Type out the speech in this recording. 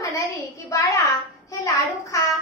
म्हणाली की बाळा, हे लाडू खा.